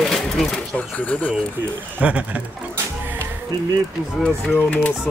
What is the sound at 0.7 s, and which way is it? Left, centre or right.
Chuckle, left.